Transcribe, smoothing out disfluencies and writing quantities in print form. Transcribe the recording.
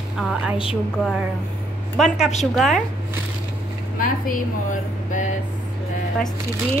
Ay sugar. 1 cup sugar? ما في more بس. بس كذي.